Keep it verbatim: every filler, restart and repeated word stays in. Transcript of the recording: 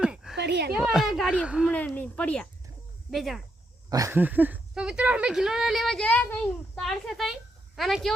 કેવા ગાડી ઘૂમણે નહીં પડ્યા બે જણા. તો મિત્રો, અમે ગિલોડા લેવા ગયા તઈ તાળ છે તઈ અને કેવો.